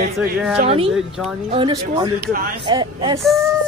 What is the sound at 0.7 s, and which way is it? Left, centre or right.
Speech, centre.